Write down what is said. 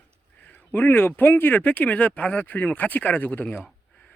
우리는 그 봉지를 벗기면서 반사필름을 같이 깔아주거든요.